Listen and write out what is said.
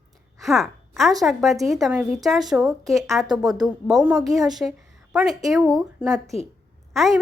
હા, આ શાકભાજી તમે વિચારશો કે આ તો બધું બહુ મોંઘી હશે, પણ એવું નથી. આ.